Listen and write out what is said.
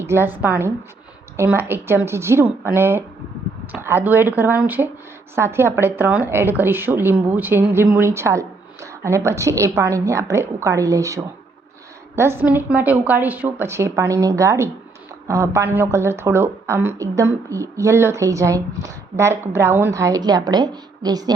Glass પાણી, એમાં 1 ચમચી જીરું અને આદું એડ કરવાનું છે. સાથે આપણે 3 એડ કરીશું લીંબુ છે, લીંબુની છાલ, અને પછી એ પાણીને આપણે ઉકાળી લઈશું. 10 મિનિટ માટે ઉકાળીશું. પછી એ પાણીને ગાળી, પાણીનો કલર થોડો આમ એકદમ યલો થઈ જાય, ડાર્ક બ્રાઉન થાય એટલે આપણે ગેસની